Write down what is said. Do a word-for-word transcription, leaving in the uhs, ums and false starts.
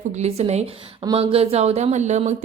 फुगलीच नाही. मग जाऊ द्या म्हणलं. मग.